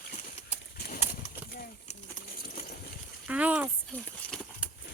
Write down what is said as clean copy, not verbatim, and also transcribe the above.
આયા છે.